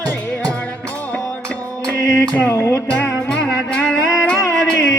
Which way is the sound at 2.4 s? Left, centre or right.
Left.